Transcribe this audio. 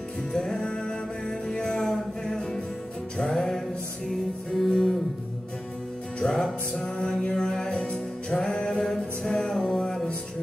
Keep them in your hand, try to see through the drops on your eyes, try to tell what is true.